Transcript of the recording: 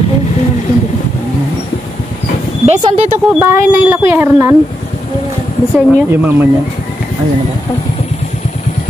Bes, andito ko bahay ng ila Kuya Hernan. Disenyo. Yung mama niya. Ayun na ba?